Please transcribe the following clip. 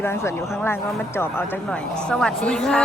บางส่วนอยู่ข้างล่างก็มาจอบเอาจักหน่อย สวัสดีค่ะ